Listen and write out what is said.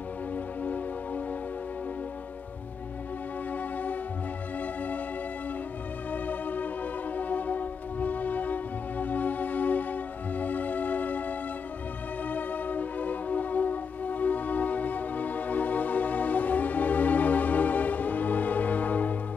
(no speech)